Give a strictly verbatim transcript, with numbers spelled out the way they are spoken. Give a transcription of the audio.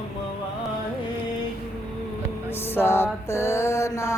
Waheguru. Satnam.